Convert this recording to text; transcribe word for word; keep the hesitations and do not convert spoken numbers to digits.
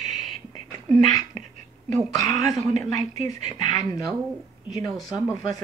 Not no cars on it like this. Now, I know, you know, some of us